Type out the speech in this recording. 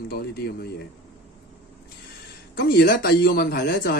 多呢啲咁嘅嘢。咁而咧第二個問題咧就係。